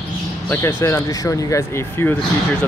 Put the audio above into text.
Like I said, I'm just showing you guys a few of the features of